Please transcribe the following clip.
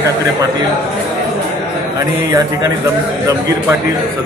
काकडे पाटील आणि या ठिकाणी दमगीर पाटील.